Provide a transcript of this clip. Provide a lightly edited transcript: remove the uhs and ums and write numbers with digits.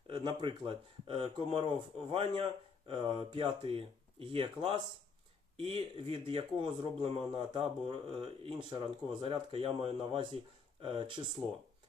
Наприклад, Комаров Ваня, 5 Є клас, і від якого зроблена та або інша ранкова зарядка, я маю на увазі число.